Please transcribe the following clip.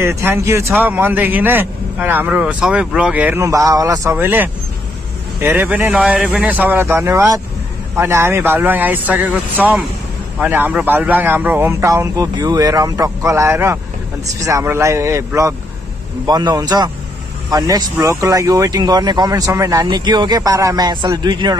Thank you छ मनदेखि नै। अनि हाम्रो सबै ब्लग हेर्नु भयो होला सबैले, हेरे पनि नहेरे पनि सबैलाई धन्यवाद। अनि हामी भालुबाङ आइसकेको छौँ। अनि हाम्रो भालुबाङ हाम्रो होम टाउनको भ्यू हेरौँ टक्क लाएर। अनि त्यसपछि हाम्रो लाइभ ब्लग बन्द हुन्छ। अनि नेक्स्ट ब्लगको लागि वेटिङ गर्ने, कमेन्ट समेन्ट हान्ने के हो के पारा म्याचले दुई तिनवटा।